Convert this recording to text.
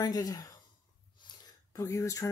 Boogie was trying.